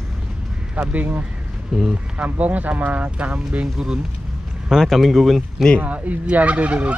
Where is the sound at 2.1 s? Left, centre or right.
Right.